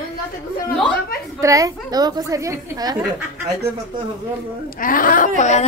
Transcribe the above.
No. Trae, lo voy a coser yo. Agarra. Ahí está el patojo gordo. Ah, para.